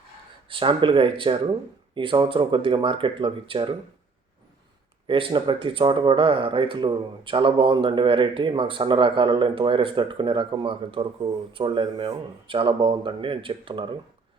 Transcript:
శాంపిల్గా ఇచ్చారు. ఈ సంవత్సరం కొద్దిగా మార్కెట్లోకి ఇచ్చారు. వేసిన ప్రతి చోట కూడా రైతులు చాలా బాగుందండి వెరైటీ, మాకు సన్న రకాలలో ఇంత వైరస్ తట్టుకునే రకం మాకు ఇంతవరకు చూడలేదు మేము, చాలా బాగుందండి అని చెప్తున్నారు.